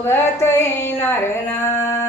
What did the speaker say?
सोबत येणार नाही.